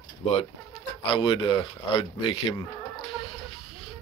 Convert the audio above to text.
But I would make him.